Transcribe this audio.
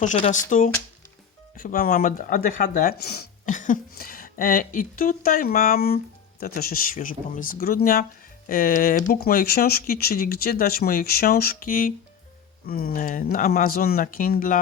Pożera stół. Chyba mam ADHD. I tutaj mam, to też jest świeży pomysł z grudnia, book moje książki, czyli gdzie dać moje książki na Amazon, na Kindle.